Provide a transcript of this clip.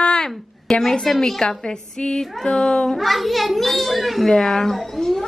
Ya me hice mi cafecito. Yeah.